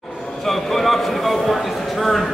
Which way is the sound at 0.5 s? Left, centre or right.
Centre.